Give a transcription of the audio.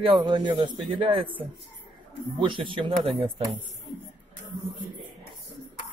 Материал равномерно распределяется, больше, чем надо, не останется.